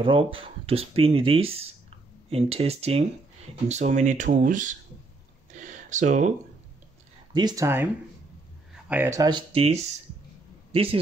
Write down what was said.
Rope to spin this and testing in so many tools. So this time I attached this. This is